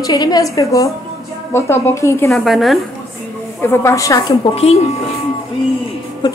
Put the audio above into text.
Ele mesmo pegou, botou a boquinha aqui na banana. Eu vou baixar aqui um pouquinho, porque